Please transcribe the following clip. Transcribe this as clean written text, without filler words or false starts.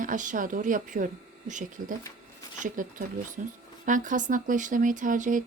Aşağı doğru yapıyorum bu şekilde. Bu şekilde tutabilirsiniz. Ben kasnakla işlemeyi tercih